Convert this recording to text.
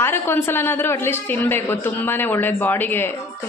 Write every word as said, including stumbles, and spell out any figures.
ವಾರಕ್ಕೊಂದ್ಸಲನಾದರೂ at least ತಿನ್ನಬೇಕು, ತುಂಬಾ ಒಳ್ಳೇದು ಬಾಡಿಗೆ.